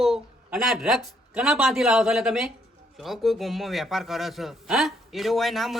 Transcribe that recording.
અને આ ડ્રગ્સ કના પાસેથી લાવો છો એટલે તમે? શું કોઈ ગામમાં વેપાર કરે છે? હા. એ હોય ના.